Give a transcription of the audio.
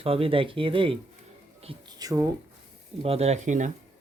সবই দেখিয়ে দেই, কিচ্ছু বাদ রাখি না।